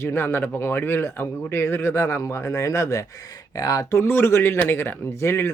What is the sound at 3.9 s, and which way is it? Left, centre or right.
Speech, left.